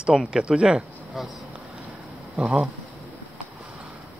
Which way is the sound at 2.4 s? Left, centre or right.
Centre.